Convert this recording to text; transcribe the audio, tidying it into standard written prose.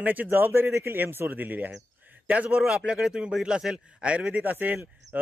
करण्याची जबाबदारी देखील एम्सवर दिलेली आहे. त्याचबरोबर आपल्याकडे तुम्ही बघितलं असेल, आयुर्वेदिक असेल,